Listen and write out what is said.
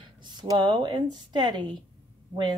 Slow and steady wins.